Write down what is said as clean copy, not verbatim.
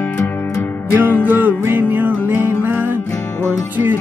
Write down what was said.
Young girl, ring me on the landline. 1, 2.